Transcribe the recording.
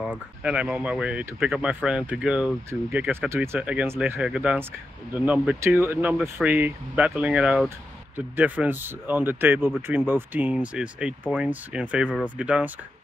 And I'm on my way to pick up my friend to go to GKS Katowice against Lechia Gdansk. The number 2 and number 3 battling it out. The difference on the table between both teams is 8 points in favor of Gdansk.